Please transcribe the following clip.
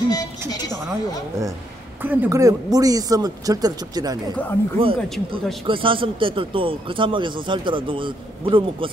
죽지도 않아요. 예. 그런데 그래, 물이 있으면 절대로 죽질 않아요. 아니 그러니까 지금 보다시피 그 사슴떼들도 그 사막에서 살더라도 물을 먹고.